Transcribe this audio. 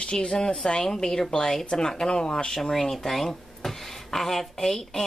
Just using the same beater blades. I'm not going to wash them or anything. I have 8